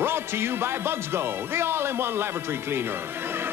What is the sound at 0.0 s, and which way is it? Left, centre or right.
Speech, right.